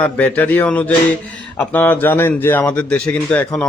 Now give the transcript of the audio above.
Battery অনুযায়ী আপনারা জানেন যে আমাদের দেশে কিন্তু এখন।